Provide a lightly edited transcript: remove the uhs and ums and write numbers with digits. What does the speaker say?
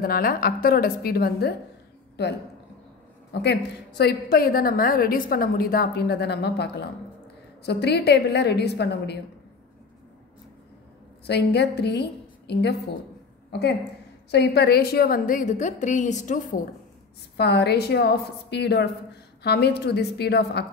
அதனால் அக்தரோட ஸ்பீடு வந்து 12. Okay, so இப்போ இதை நம்ம ரெடியூஸ் பண்ண முடியுதா அப்படின்றத நம்ம பார்க்கலாம். ஸோ 3 டேபிளில் ரெடியூஸ் பண்ண முடியும். ஸோ இங்கே 3, இங்கே 4. ஓகே, ஸோ இப்போ ரேஷியோ வந்து இதுக்கு 3:4. Ratio of speed of Hamid to the speed of.